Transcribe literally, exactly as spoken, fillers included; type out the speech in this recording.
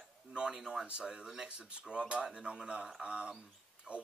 ninety-nine, so the next subscriber, and then I'm gonna, um, I'll